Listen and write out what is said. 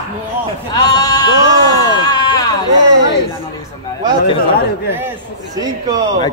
2, 3, 4, 5.